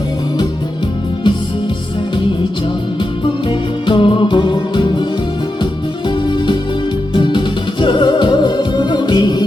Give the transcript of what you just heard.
이 세상이 전부 내 거고.